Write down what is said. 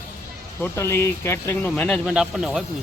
Totally કેટરિંગનું management આપણને આપ્યું.